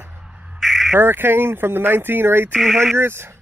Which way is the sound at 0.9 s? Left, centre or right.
Right.